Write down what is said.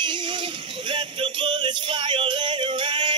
Let the bullets fly or let it rain.